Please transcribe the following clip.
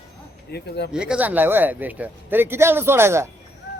एकच. एकच आणलाय होय, बेस्ट. तरी किती आलं सोडायचा?